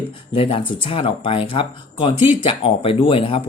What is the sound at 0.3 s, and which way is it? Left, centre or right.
Speech, left.